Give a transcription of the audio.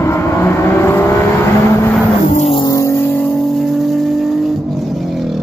(no speech)